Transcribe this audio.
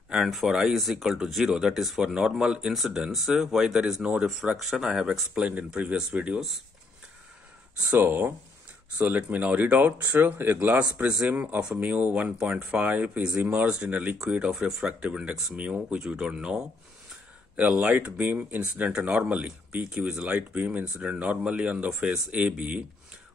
And for I is equal to 0, that is for normal incidence, why there is no refraction, I have explained in previous videos. So let me now read out. A glass prism of mu 1.5 is immersed in a liquid of refractive index mu, which we don't know. A light beam incident normally, PQ is a light beam incident normally on the face AB.